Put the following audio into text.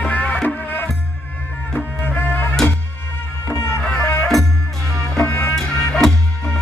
(no speech)